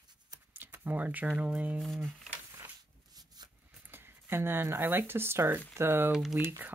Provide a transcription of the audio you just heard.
More journaling. And then I like to start the week